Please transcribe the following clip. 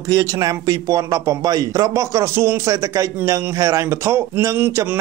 ភាឆ្នាំ2018របស់ក្រសួងសេដ្ឋកិច្ចនិងហិរញ្ញវត្ថុនិងចំ